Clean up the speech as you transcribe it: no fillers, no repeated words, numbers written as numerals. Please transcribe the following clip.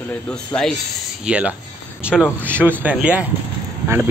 चलो दो स्लाइस ये ला। चलो शूज़ पहन लिया है एंड।